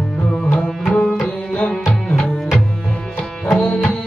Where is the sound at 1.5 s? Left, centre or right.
Centre.